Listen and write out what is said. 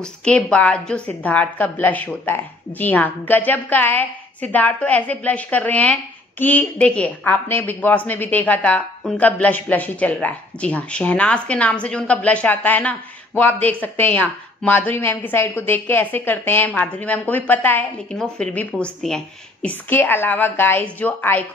उसके बाद जो सिद्धार्थ का ब्लश होता है, जी हाँ, गजब का है। सिद्धार्थ तो ऐसे ब्लश कर रहे हैं कि देखिए, आपने बिग बॉस में भी देखा था, उनका ब्लश ब्लश ही चल रहा है। जी हाँ, शहनाज के नाम से जो उनका ब्लश आता है ना, वो आप देख सकते हैं। यहाँ माधुरी मैम की साइड को देख के ऐसे करते हैं, माधुरी मैम को भी पता है लेकिन वो फिर भी पूछती हैं। इसके अलावा गाइस जो आई